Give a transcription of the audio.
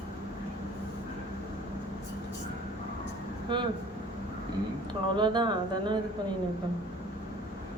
ம். அவ்வளோதான். அதெல்லாம் இது பண்ணின்னு இருக்கேன்.